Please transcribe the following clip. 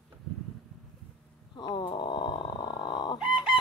Aww.